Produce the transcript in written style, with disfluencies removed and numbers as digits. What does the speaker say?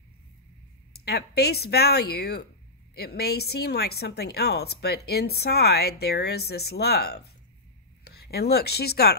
At face value, it may seem like something else, but inside there is this love. And look, she's got